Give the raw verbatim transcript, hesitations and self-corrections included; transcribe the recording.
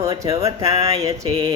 થાય છે.